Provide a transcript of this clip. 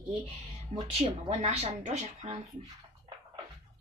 གི་མོ་ཁྲིད་ཡོད་མ། མོ་ནང་བཞག་ནས་འགྲོ་ཤག་ཁོ་རང་ཚོ།